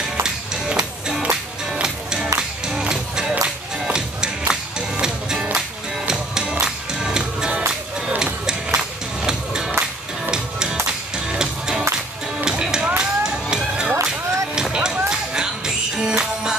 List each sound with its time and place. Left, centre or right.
0.2 s music: centre
9.7 s music: right
10.3 s music: centre